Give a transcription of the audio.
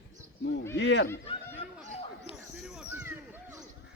Ну, Герман.